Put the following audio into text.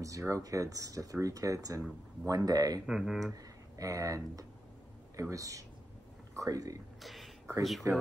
0 kids to 3 kids in one day. And it was crazy. Crazy feeling.